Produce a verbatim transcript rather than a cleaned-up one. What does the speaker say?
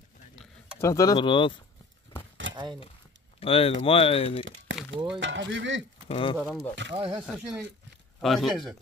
تحت الراس. عيني. عيني ما عيني. أبوي حبيبي. انظر انظر. هاي هسه شنو؟ هاي جهزت.